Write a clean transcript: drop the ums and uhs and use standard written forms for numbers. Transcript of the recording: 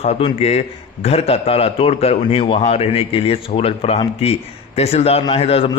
खातून के घर का ताला तोड़कर उन्हें वहां रहने के लिए सहूलत फराहम की। तहसीलदार नाहिदा।